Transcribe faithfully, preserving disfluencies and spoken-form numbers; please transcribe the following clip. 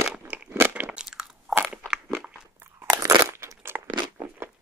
(no speech)